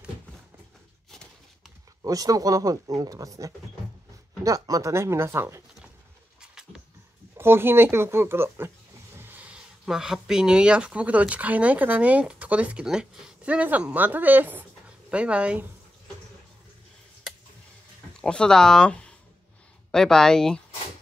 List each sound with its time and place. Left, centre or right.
2.0 s speech: right
4.9 s speech: right
6.4 s a sound: centre
7.3 s speech: right
9.2 s a sound: right
9.5 s speech: centre
18.2 s speech: centre